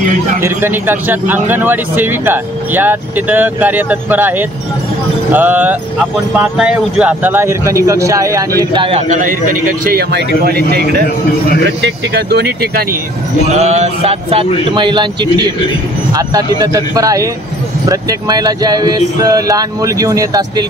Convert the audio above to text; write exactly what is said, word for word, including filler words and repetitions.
हिरकणी कक्षात अंगणवाडी सेविका या तिथं कार्यतत्पर आहेत. अ, आपण पाहताय उजव्या हाताला हिरकणी कक्ष आहे आणि एक डाव्या हाताला हिरकणी कक्ष M I T कॉलेजच्या इकडं. प्रत्येक ठिकाणी दोन्ही ठिकाणी अ, सात सात महिलांची टीम आता तिथं तत्पर आहे. प्रत्येक महिला ज्यावेळेस लहान मूल घेऊन येत असतील.